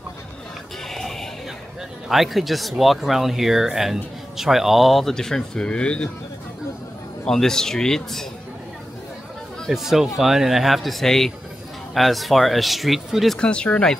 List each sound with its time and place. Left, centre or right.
0.8 s music: centre
2.0 s speech: centre
7.2 s a man's voice: centre
9.7 s speech: centre
13.4 s a man's voice: centre